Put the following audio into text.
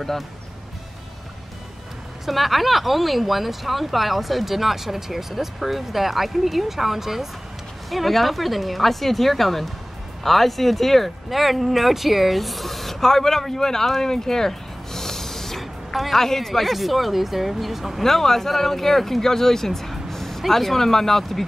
We're done. So Matt, I not only won this challenge, but I also did not shed a tear. So this proves that I can beat you in challenges, and I'm tougher than you. I see a tear coming. I see a tear. There are no tears. All right, whatever, you win. I don't even care. I hate spicy food. You're a sore loser. You just don't care. No, I said I don't care. Congratulations. Thank you. I just wanted my mouth to be